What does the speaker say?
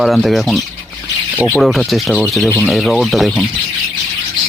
বাগান থেকে এখন ওপরে ওঠার চেষ্টা করছে। দেখুন এর রগরটা দেখুন।